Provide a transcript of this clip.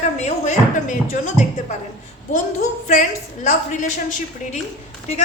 মেয়েও হয়ে একটা মেয়ের জন্য দেখতে পারেন। বন্ধু, ফ্রেন্ডস, লাভ রিলেশনশিপ রিডিং, ঠিক।